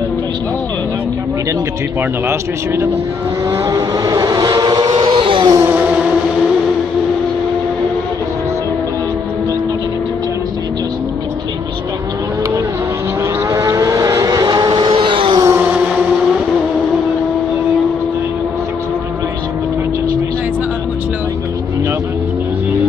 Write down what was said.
He didn't get too far in the last race here, did he? No, he's not had much luck. No.